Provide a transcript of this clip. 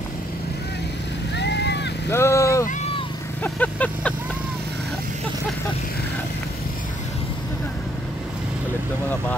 Hello! Kulit ng mga bata.